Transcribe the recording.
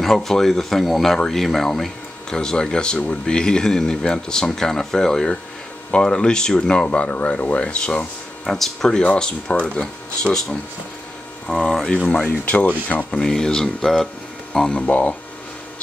Hopefully the thing will never email me, because I guess it would be in the event of some kind of failure, but at least you would know about it right away. So that's a pretty awesome part of the system. Even my utility company isn't that on the ball.